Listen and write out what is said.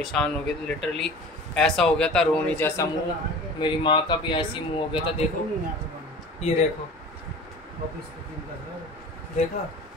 परेशान हो गए थे, लिटरली ऐसा हो गया था रोने जैसा मुंह। मेरी माँ का भी ऐसी मुंह हो गया था। देखो ये देखो, देखा।